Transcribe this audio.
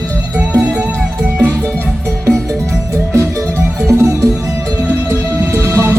ความ